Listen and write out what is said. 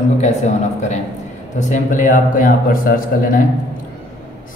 को कैसे on off करें। तो सिंपली आपको यहाँ पर सर्च कर लेना है।